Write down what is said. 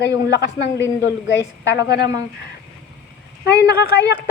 Yung lakas ng lindol, guys. Talaga namang, ay, nakakaiyak.